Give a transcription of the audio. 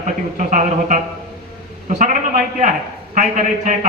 गणपती उत्सव साजरा होतात. तो सगळ्यांना माहिती आहे काय करायचं आहे.